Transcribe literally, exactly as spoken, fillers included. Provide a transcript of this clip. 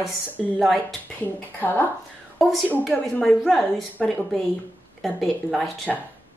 Nice light pink colour. Obviously it will go with my rose, but it will be a bit lighter.